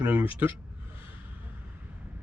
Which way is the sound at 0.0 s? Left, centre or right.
Right.